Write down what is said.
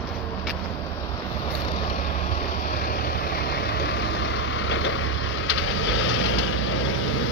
(no speech)